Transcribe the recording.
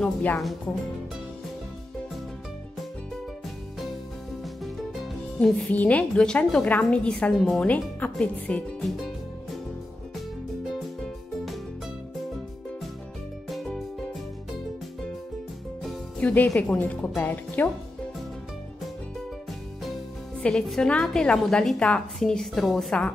Bianco. Infine 200 g di salmone a pezzetti. Chiudete con il coperchio. Selezionate la modalità sinistrosa.